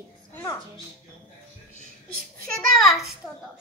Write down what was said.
No. I sprzedawać to.